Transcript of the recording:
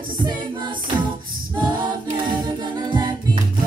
To save my soul, love never gonna let me go.